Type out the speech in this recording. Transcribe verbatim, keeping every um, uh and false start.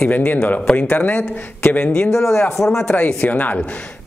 y vendiéndolo por internet que vendiéndolo de la forma tradicional.